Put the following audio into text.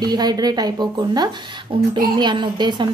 Dehydrate అయిపోకుండా ఉంటుంది అన్న ఉద్దేశం.